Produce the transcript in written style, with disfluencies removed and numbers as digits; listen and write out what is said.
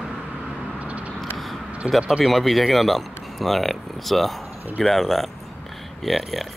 I think that puppy might be taking a dump. All right, let's get out of that. Yeah.